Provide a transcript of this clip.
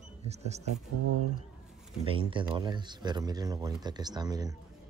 Esta está por 20 dólares, pero miren lo bonita que está, miren.